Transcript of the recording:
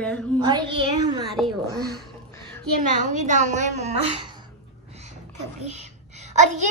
और ये हमारी वो है, ये मैं हूँ, ये दाऊ है, मम्मा। और ये।